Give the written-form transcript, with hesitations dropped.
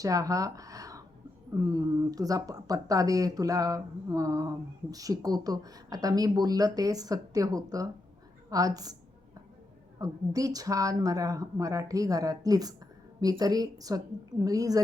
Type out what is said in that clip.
शहा, तुझा पत्ता दे, तुला शिकवतो. आता मी बोललं ते सत्य होतं. आज अगदी छान मराठी घरातलीच मी तरी मी जरी.